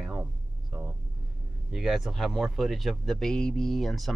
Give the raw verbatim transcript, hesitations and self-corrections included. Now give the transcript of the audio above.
Home. So you guys will have more footage of the baby and some.